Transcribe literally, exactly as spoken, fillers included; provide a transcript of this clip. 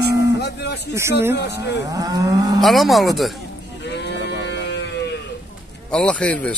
üç min. Hara malıdır? Allah xeyir versin.